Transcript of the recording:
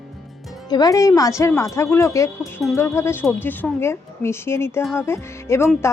এবারে এই মাছের মাথাগুলোকে খুব সুন্দরভাবে সবজির সঙ্গে মিশিয়ে নিতে হবে এবং।